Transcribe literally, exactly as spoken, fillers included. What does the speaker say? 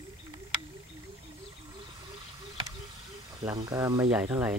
รังก็ไม่ใหญ่เท่าไหร่